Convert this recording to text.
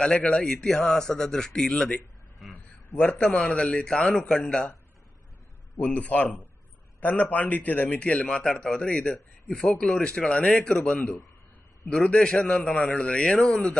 ಕಲೆಗಳ ಇತಿಹಾಸದ ದೃಷ್ಟಿ ಇಲ್ಲದೆ ವರ್ತಮಾನದಲ್ಲಿ ತಾನು ಕಂಡ ಒಂದು ಫಾರ್ಮ್ ತನ್ನ ಪಾಂಡಿತ್ಯದ ಮಿತಿಯಲ್ಲಿ ಮಾತಾಡ್ತಾ ಹೋದರೆ, ಇದು ಈ ಫೋಕ್ಲೋರಿಸ್ಟ್ಗಳು ಅನೇಕರು ಬಂದು ದುರುದ್ದೇಶ ಅಂತ ನಾನು ಹೇಳೋದಿಲ್ಲ, ಏನೋ ಒಂದು.